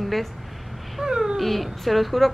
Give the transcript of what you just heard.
Inglés. Y se los juro.